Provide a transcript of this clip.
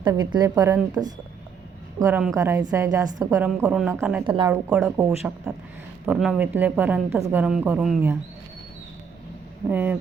तर वितलेपर्यंतच गरम करायचं आहे, जास्त गरम करू नका, नाही तर लाडू कडक होऊ शकतात. पूर्ण वितलेपर्यंतच गरम करून घ्या.